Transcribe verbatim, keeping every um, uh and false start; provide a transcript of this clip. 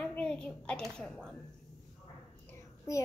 I'm gonna do a different one. We